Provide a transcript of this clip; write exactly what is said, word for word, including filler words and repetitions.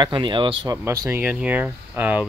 Back on the L S Swap Mustang again here. Uh,